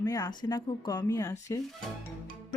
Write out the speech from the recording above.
আসে না, খুব কমই আসে।